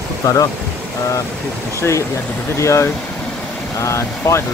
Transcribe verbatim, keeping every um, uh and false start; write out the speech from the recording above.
Put that up uh, for people to see at the end of the video. And finally.